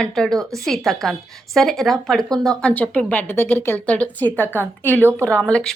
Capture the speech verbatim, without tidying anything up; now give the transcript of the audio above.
అంటాడు సీతాకాంత్. సరే రా పడుకుందాం అని చెప్పి బెడ్ దగ్గరికి వెళ్తాడు సీతాకాంత్. ఈలోపు రామలక్ష్మి.